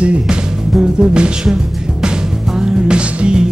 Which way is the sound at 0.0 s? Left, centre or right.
Right.